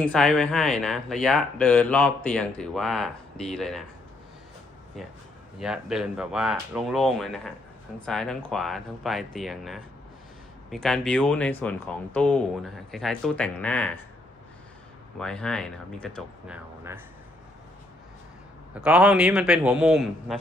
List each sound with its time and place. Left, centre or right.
0.0 s speech: centre
5.6 s speech: centre
15.1 s speech: centre
18.8 s speech: centre